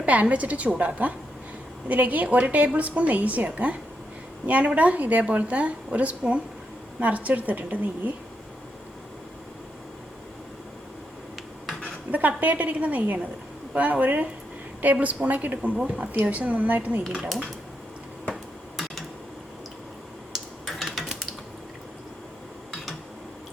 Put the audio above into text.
Pan വെച്ചിട്ട് ചൂടാക്കാം. ഇതിലേക്ക് 1 table spoon നെയ്യ് ചേർക്കാം. ഞാനിവിടെ ഇതേപോലത്തെ ഒരു സ്പൂൺ നിറച്ചെടുത്തിട്ടുണ്ട് നെയ്യ്. ഇത് കട്ടയായിട്ടിരിക്കുന്ന നെയ്യാണിത്. ഇപ്പോൾ 1 ടേബിൾ സ്പൂണൊക്കെ എടുക്കുമ്പോൾ അത്യാവശ്യം നന്നായിട്ട് നെയ്യുണ്ടാവും.